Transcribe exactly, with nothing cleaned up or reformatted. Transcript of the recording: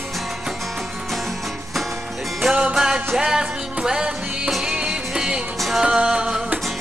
And you're my jasmine when the evening comes.